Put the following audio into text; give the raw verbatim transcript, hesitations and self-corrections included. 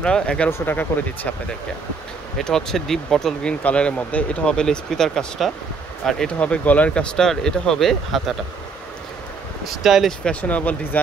আমরা এগারোশো টাকা করে দিচ্ছি আপনাদেরকে। এটা হচ্ছে deep bottle green কালারের মধ্যে, এটা হবে লেস ফিতার কাজটা, আর এটা হবে গলার কাজটা, আর এটা হবে হাতাটা। Stylish fashionable design.